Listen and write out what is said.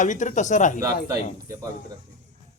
पावित्र्य तसं राहील. राखता येईल त्या पावित्र्यात.